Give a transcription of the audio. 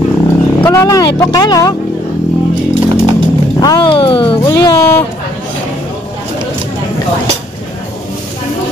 Có lo này bốc cái lo. Ờ, vô lia.